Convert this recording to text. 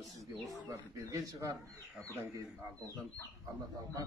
Сізге осыларды берген шығар. Бұдан кейін алдыңыздан Алла тағала.